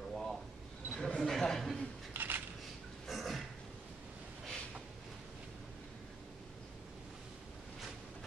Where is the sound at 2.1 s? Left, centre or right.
Right.